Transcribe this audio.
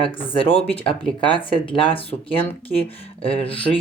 Jak zrobić aplikację dla sukienki.